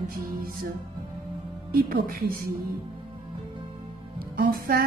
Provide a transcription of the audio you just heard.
Hypocrisie. Enfin,